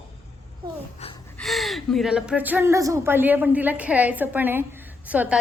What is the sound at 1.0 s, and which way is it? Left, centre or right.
Gasp, centre.